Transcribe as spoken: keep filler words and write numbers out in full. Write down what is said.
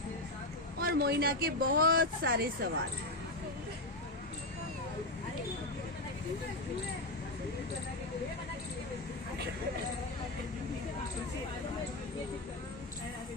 और मोइना के बहुत सारे सवाल।